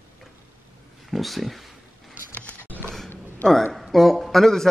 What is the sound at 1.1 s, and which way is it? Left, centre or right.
Speech, centre.